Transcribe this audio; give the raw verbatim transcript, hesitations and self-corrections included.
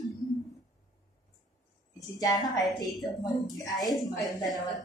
Si Jana kahit dito mag-ayos, maganda naman.